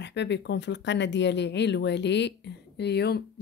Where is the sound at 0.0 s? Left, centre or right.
Left.